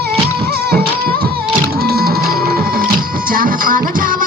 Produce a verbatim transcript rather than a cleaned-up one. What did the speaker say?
జానపద.